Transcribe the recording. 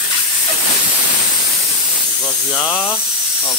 Esvaziar.